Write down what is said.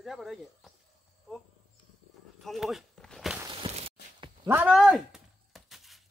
Dép ở đây nhỉ? Ô, xong rồi. Lan ơi!